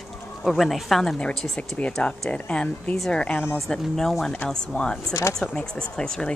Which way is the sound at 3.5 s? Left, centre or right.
Centre.